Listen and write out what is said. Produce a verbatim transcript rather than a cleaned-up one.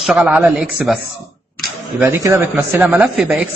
اشتغل على ال X بس، يبقى دي كده بتمثلها ملف، يبقى X.